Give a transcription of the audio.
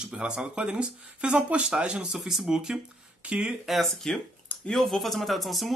Tipo relacionado a quadrinhos, fez uma postagem no seu Facebook, que é essa aqui, e eu vou fazer uma tradução simultânea.